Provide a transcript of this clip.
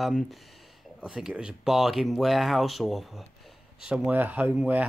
I think it was a bargain warehouse or somewhere, home.